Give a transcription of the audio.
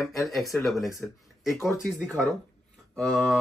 M L XL double XL। एक और चीज दिखा रहा हूँ।